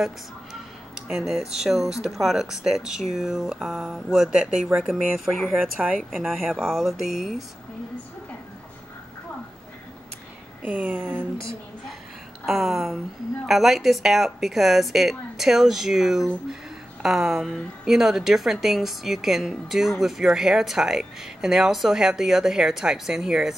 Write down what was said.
And it shows the products that you that they recommend for your hair type, and I have all of these. And I like this app because it tells you, you know, the different things you can do with your hair type, and they also have the other hair types in here as